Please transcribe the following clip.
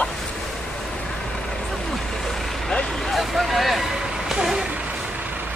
可以。